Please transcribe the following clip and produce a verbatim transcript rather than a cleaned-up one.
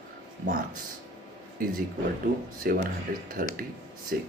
marks is equal to seven hundred thirty six.